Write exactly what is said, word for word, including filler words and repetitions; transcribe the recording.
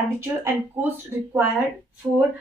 Expenditure and cost required for.